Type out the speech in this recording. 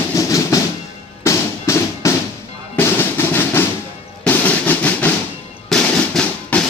(no speech)